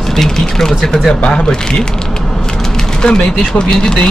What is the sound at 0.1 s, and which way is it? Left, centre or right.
Speech, centre.